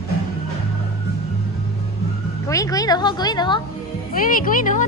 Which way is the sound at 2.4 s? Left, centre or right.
Centre.